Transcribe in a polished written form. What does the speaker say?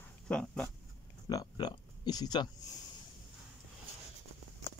上来来来，一起站。